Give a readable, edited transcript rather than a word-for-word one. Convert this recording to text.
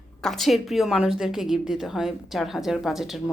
কাছের প্রিয় মানুষদেরকে গিফট দিতে হয় 4000 বাজেটের।